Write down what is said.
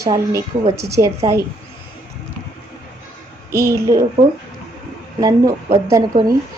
నీకు వచ్చి చేరుతాయి. ఈ లోపు నన్ను వద్దనుకొని.